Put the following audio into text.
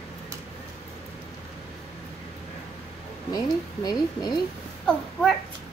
Maybe, maybe, maybe. Oh, worked.